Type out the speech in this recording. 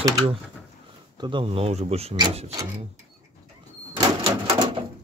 Садил. Да давно, уже больше месяца. Ну.